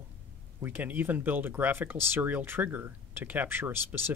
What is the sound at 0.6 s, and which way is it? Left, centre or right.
Speech, right.